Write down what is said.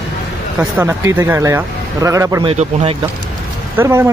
खस्ता नक्की इथे खायला या. रगडा पण मिळतो पुन्हा एकदा. तर मला.